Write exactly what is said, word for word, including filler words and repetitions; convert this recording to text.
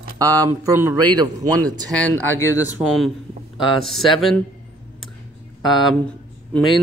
Um, from a rate of one to ten, I give this phone uh, seven. Um, mainly.